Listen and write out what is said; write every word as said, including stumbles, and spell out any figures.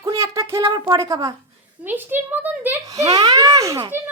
এক্ষুনি একটা খেলে আবার পরে খাবা। মিষ্টির মতন দেখতে। হ্যাঁ হ্যাঁ।